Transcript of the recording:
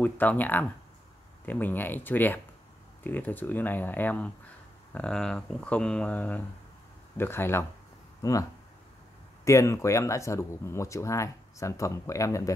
Tao nhã mà, thế mình hãy chơi đẹp chứ thật sự như này là em cũng không được hài lòng, đúng không? Tiền của em đã trả đủ 1,2 triệu, sản phẩm của em nhận về.